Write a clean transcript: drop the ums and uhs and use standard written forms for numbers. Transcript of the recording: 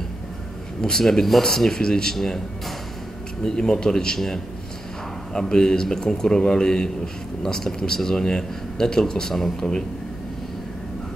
Musimy być mocni fizycznie i motorycznie, aby sme konkurowali w następnym sezonie nie tylko Sanokowi.